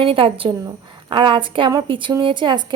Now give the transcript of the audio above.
তার জন্য। আর আজকে আমার পিছু নিয়েছে আজকে।